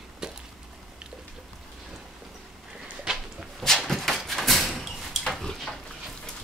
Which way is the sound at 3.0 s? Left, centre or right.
Centre.